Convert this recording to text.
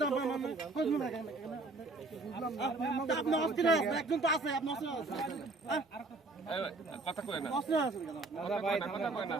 আপনি অস্থির হয়ে আছেন, একজন তো আছে, আপনি অস্থির হয়ে আছেন। কথা কয় না। অস্থির হয়ে আছেন কেন? কথা কয় না, কথা কয় না।